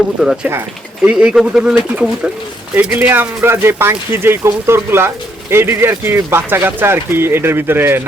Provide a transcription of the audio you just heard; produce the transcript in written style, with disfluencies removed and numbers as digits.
কবুতর আছে। হ্যাঁ। এই কবুতরগুলো কি কবুতর? এগুলি আমরা যে পাখি যে কবুতরগুলা, এইটি আর কি বাচ্চা কাচ্চা আর কি এটার ভিতরে।